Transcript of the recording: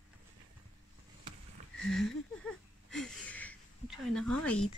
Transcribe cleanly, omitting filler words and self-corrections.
I'm trying to hide.